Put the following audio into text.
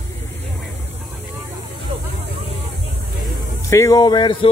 Figo versus.